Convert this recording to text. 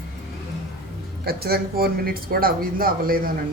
ఖచ్చితంగా 4 మినిట్స్ కూడా అవ్విందో అవ్వలేదో.